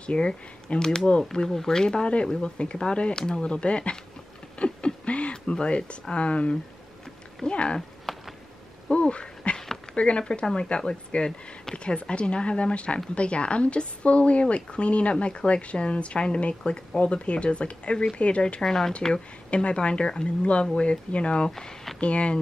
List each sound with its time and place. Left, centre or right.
0.0 s speech: left
4.6 s a sound: left
6.1 s speech: left
8.1 s a sound: centre
8.9 s dog: left
9.9 s speech: left
18.6 s speech: centre
19.5 s speech: left
21.5 s speech: centre
22.0 s speech: left